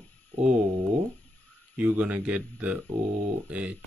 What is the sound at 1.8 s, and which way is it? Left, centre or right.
Speech, right.